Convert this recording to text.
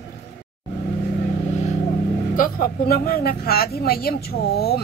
ก็ขอบคุณมากๆนะคะที่มาเยี่ยมชม